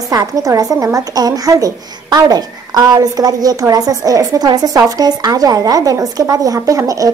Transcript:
साथ में थोड़ा सा नमक एंड हल्दी पाउडर। और उसके बाद ये थोड़ा सा इसमें थोड़ा सा सॉफ्टनेस आ जाएगा। Then उसके बाद यहाँ पे हमें ऐड